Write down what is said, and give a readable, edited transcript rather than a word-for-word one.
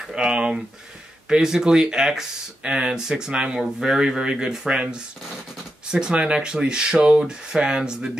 Basically, X and 6ix9ine were very, very good friends. 6ix9ine actually showed fans the